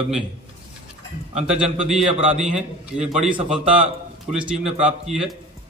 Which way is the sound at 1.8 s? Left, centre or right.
Centre.